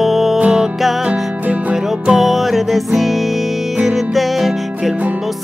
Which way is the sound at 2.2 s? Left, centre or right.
Centre.